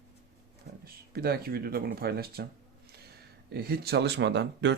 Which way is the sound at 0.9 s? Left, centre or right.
Right.